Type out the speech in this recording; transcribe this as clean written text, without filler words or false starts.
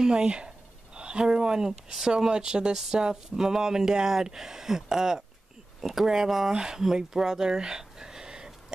Everyone, so much of this stuff. My mom and dad, grandma, my brother.